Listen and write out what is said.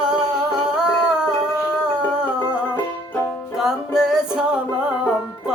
কান্দে সালাম।